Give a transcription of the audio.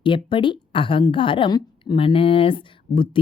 எப்படி அகங்காரம் மனஸ் புத்தி.